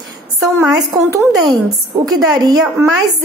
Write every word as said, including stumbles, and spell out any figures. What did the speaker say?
São mais contundentes, o que daria mais